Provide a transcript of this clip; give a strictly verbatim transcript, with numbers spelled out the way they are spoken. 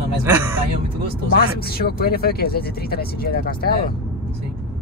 Mas, mano, o carrinho é muito gostoso. O máximo que você chegou com ele foi o quê? duzentos e trinta nesse dia da Castelo? É, sim.